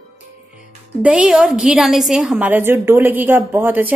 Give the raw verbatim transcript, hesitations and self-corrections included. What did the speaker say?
दही और घी डालने से हमारा जो डो लगेगा बहुत अच्छा।